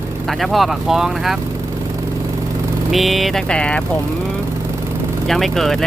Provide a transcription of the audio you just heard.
ศาลเจ้าพ่อปากคลองนะครับ มีตั้งแต่ผม ยังไม่เกิดเลย